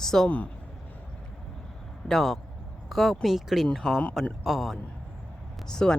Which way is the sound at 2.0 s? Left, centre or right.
Centre.